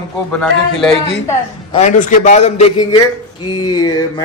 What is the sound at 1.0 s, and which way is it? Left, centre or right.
A man's voice, centre.